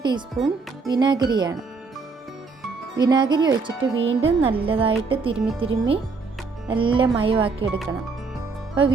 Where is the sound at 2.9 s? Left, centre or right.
Centre.